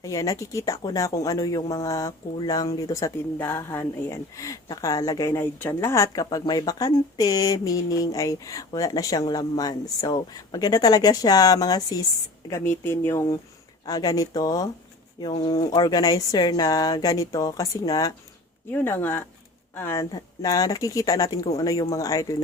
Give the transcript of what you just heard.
Ayan, nakikita ko na kung ano yung mga kulang dito sa tindahan. Ayan, nakalagay na dyan lahat. Kapag may bakante, meaning ay wala na siyang laman. So, maganda talaga siya, mga sis, gamitin yung ganito, yung organizer na ganito. Kasi nga, yun na nga, na nakikita natin kung ano yung mga item.